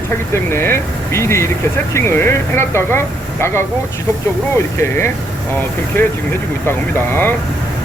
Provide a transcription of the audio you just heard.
차기 때문에 미리 이렇게 세팅을 해놨다가 나가고 지속적으로 이렇게 그렇게 지금 해주고 있다고 합니다.